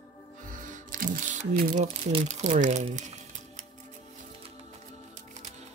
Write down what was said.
Let's sleeve up the Corei.